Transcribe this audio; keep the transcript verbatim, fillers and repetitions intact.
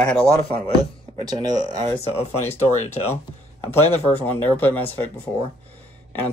I had a lot of fun with, which I know is a funny story to tell. I'm playing the first one, never played Mass Effect before, and I'm